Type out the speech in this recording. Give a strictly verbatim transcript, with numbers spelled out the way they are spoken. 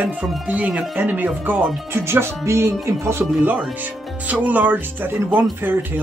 From being an enemy of God to just being impossibly large. So large that in one fairy tale